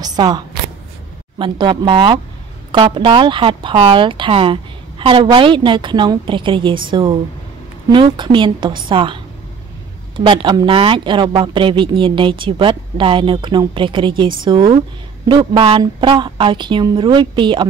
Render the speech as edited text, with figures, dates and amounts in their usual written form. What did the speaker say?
សោះ។ បន្ទាប់មកក៏ផ្ដល់ហេតុផលថា ហេតុអ្វីនៅក្នុងព្រះគ្រីស្ទយេស៊ូវនោះគ្មានទោសសោះ ត្បិតអំណាចរបស់ព្រះវិញ្ញាណនៃជីវិតដែលនៅក្នុងព្រះគ្រីស្ទយេស៊ូវនោះបានប្រោសឲ្យខ្ញុំរួចពីអំ